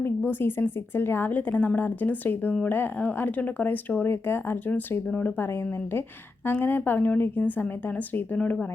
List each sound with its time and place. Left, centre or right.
0.0 s speech: left